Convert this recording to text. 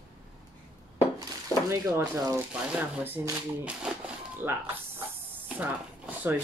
咁呢個就擺翻入去先，呢啲垃圾碎。